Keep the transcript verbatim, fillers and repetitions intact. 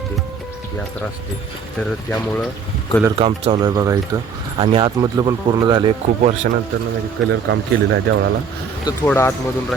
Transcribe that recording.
यात्रा असते, तर त्यामुळं कलर काम चालू आहे बघा इथं. आणि आतमधलं पण पूर्ण झाले. खूप वर्षानंतर म्हणजे कलर काम केलेलं आहे देवळाला. तर थोडं आतमधून.